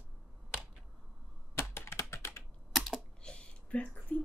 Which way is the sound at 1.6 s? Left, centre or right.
Left.